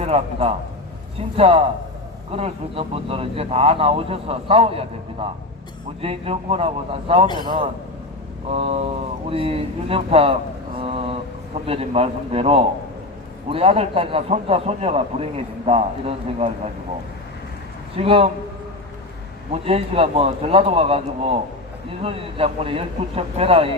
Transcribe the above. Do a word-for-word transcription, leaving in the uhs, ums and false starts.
합니다. 진짜 그럴 수 있는 분들은 이제 다 나오셔서 싸워야 됩니다. 문재인 정권하고 안 싸우면은 어, 우리 윤영탁 어, 선배님 말씀대로 우리 아들, 딸이나 손자, 손녀가 불행해진다 이런 생각을 가지고 지금 문재인 씨가 뭐 전라도 가가지고 이순신 장군의 열두 척 배라.